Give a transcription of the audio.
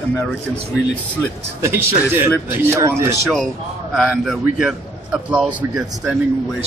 Americans really flipped. They sure did. Flipped here on the show, and we get applause, we get standing ovations.